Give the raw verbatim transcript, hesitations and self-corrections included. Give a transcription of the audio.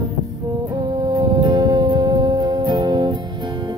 For.